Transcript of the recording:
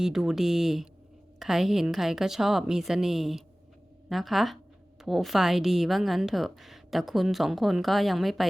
ดูดี ใครเห็นใครก็ชอบมีเสน่ห์ นะคะ โปรไฟล์ดีว่างั้นเถอะ แต่คุณสองคนก็ยังไม่ไป